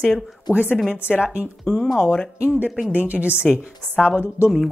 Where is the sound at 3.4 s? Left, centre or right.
Left.